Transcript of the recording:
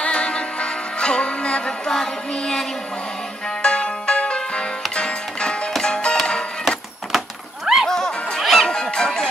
The cold never bothered me anyway.